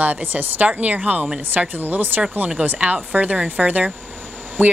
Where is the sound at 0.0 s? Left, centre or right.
Right.